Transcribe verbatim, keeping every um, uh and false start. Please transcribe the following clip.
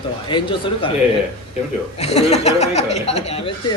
炎上するからね。いやいや、やめてよ。俺やらないからね。やめてよ。